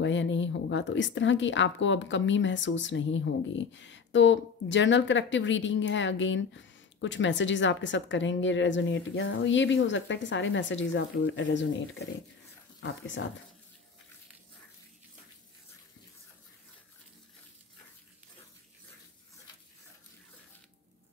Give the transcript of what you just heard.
या नहीं होगा, तो इस तरह की आपको अब कमी महसूस नहीं होगी। तो general collective reading है, अगेन कुछ मैसेजेस आपके साथ करेंगे रेजोनेट, या ये भी हो सकता है कि सारे मैसेजेस आप रेजोनेट करें आपके साथ।